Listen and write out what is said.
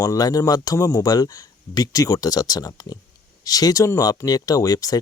অনলাইনের মাধ্যমে মোবাইল বিক্রি করতে চাচ্ছেন আপনি, সেই জন্য আপনি একটা ওয়েবসাইট।